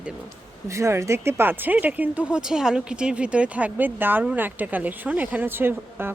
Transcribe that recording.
দেবো। ভিউয়ার্স দেখতে পাচ্ছেন, এটা কিন্তু হচ্ছে হ্যালো কিটির ভিতরে থাকবে, দারুণ একটা কালেকশন। এখানে হচ্ছে